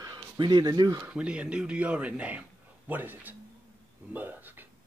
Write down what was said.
We need a new deodorant name. What is it? Musk.